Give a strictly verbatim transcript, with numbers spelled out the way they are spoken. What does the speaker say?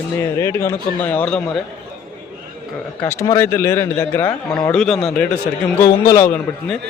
Rate కనుక్కుందాం ఎవరిదో మరి. క- కస్టమర్ అయితే లేరండి దగ్గర. మనం అడుగుదాం దాని రేటు వచ్చేసరికి. ఇంకో ఒంగోలు ఆవు కనపడుతుంది.